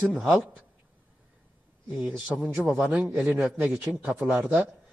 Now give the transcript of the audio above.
Bütün halk Somuncu Baba'nın elini öpmek için kapılarda.